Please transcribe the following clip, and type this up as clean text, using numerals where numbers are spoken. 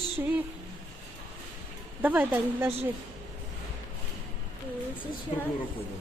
Давай, Дань, ложи. Сейчас. Другой рукой.